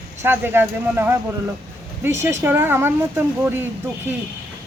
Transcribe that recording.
সাজে গাজে মনে হয় বড় লোক। বিশ্বাস করো, আমার মতন গরিব দুঃখী।